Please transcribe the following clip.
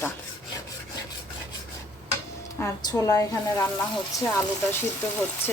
আর ছোলা এখানে রান্না হচ্ছে, আলুটা সিদ্ধ হচ্ছে।